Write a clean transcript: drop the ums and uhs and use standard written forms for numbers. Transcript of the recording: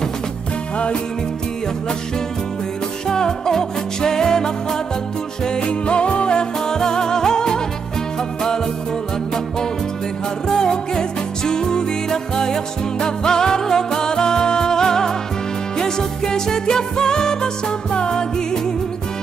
האם הבטיח לשוב ולא שב, או שמא חתלתול שאימו החרה? חבל על כל הדמעות והרוגז, שובי לחייך, שום דבר לא קרה. יש עוד קשת יפה בשמיים.